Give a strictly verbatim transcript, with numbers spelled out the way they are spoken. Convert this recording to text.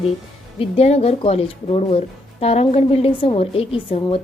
देत विद्यानगर कॉलेज रोडवर तारांगण बिल्डिंगसमोर एक इसम व.